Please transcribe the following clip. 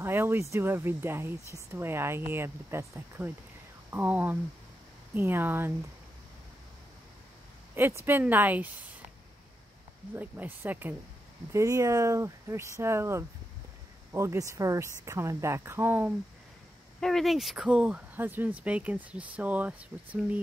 I always do every day. It's just the way I am, the best I could. And it's been nice. It's like my second video or so of August 1st coming back home. Everything's cool. Husband's making some sauce with some meat.